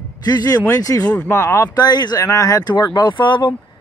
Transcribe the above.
Tuesday and Wednesdays was my off days, and I had to work both of them.